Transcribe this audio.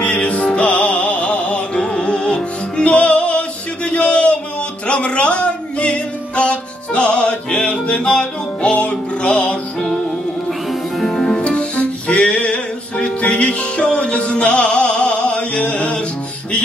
Перестану. Ночью, днем и утром ранним так с надеждой на любовь брожу. Если ты еще не знаешь,